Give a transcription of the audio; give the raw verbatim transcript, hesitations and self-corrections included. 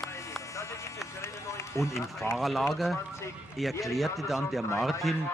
Und im Fahrerlager erklärte dann der Martin.